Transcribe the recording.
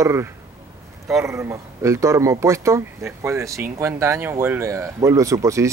Tormo. El tormo puesto. Después de 50 años vuelve a... Vuelve a su posición.